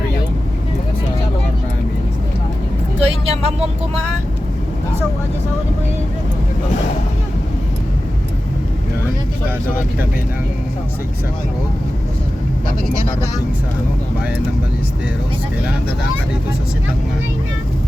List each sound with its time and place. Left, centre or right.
3.0 s vehicle: right